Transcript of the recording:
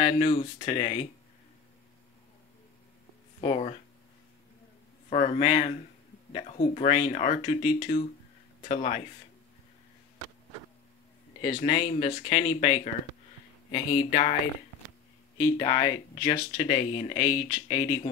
Bad news today for a man who bring R2-D2 to life. His name is Kenny Baker, and he died just today in age 81.